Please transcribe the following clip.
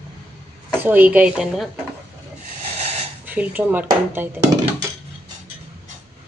So ಈಗ ಇದನ್ನು filter ಮಾಡ್ಕೊತಾ ಇದ್ದೀನಿ.